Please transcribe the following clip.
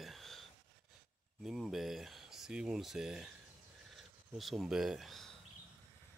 ನಿಂಬೆ, ಸಿಹಿ ಹುಣಸೆ, ಮುಸುಂಬೆ.